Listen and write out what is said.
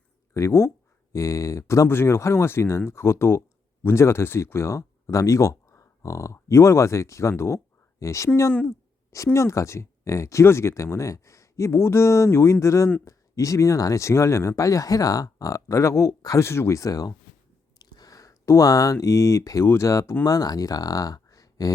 그리고 부담부증여를 활용할 수 있는 그것도 문제가 될 수 있고요. 그 다음 이거 이월과세 기간도 10년까지 길어지기 때문에 이 모든 요인들은 22년 안에 증여하려면 빨리 해라 라고 가르쳐주고 있어요. 또한 이 배우자뿐만 아니라